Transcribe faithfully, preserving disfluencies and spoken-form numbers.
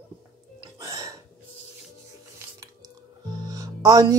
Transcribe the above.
Ani.